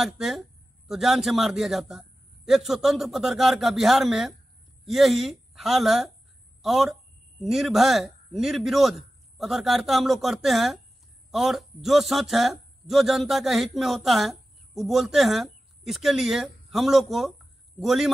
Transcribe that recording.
मांगते तो जान से मार दिया जाता। एक स्वतंत्र पत्रकार का बिहार में यही हाल है और निर्भय निर्विरोध पत्रकारिता हम लोग करते हैं और जो सच है, जो जनता का हित में होता है वो बोलते हैं। इसके लिए हम लोग को गोली।